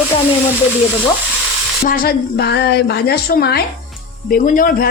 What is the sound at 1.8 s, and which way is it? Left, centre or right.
Speech, left.